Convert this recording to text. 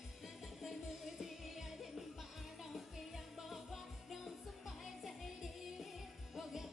ตั้งแต่มือที่ทิมป่าน้องก็อยากบอกว่าน้องสบายใจดี บอกแค่